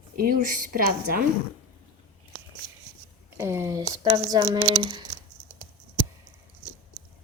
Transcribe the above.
Już sprawdzam. Sprawdzamy.